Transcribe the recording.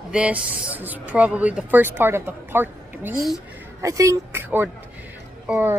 This is probably the first part of the part 3, I think, or.